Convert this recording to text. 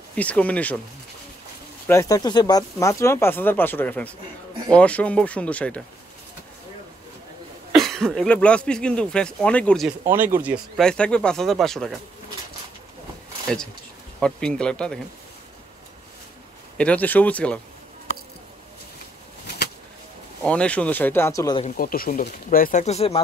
Piece combination. Price থাকতেছে মাত্র 5500 টাকা ফ্রেন্ডস। অসম্ভব সুন্দর শাড়িটা। এগুলো ব্লাউজ পিস কিন্তু ফ্রেন্ডস অনেক গর্জিয়াস, অনেক গর্জিয়াস। প্রাইস থাকবে 5500 টাকা। এই যে হট পিঙ্ক কালারটা দেখেন, এটা হচ্ছে সবুজ কালার, অনেক সুন্দর শাড়িটা। আঁচলটা দেখেন কত সুন্দর। প্রাইস থাকতেছে।